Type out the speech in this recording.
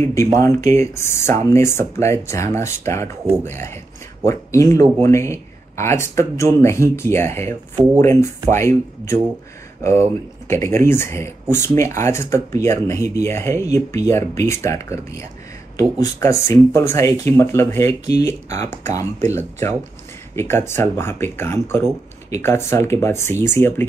Demand के सामने supply जाना स्टार्ट हो गया है। और इन लोगों ने आज तक जो नहीं किया है, 4 एंड 5 जो कैटेगरीज है उसमें आज तक पीआर नहीं दिया है, ये पीआर भी स्टार्ट कर दिया। तो उसका सिंपल सा एक ही मतलब है कि आप काम पे लग जाओ, एक आध साल वहाँ पे काम करो, एक आध साल के बाद सीईसी।